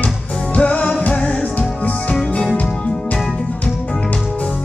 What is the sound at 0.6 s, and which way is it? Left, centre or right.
Music, left.